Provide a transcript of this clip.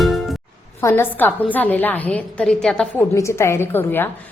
फणस कापून झालेला आहे, तर इथे आता फोडणीची तयारी करूया.